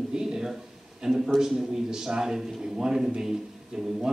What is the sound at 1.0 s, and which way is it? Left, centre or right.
A man's voice, centre.